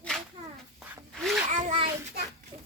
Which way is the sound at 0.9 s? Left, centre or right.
Centre.